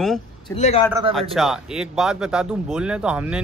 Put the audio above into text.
चिल्ले काट रहा था। अच्छा एक बात बता दूं, बोलने तो हमने।